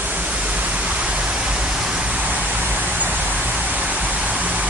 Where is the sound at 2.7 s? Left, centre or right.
Right.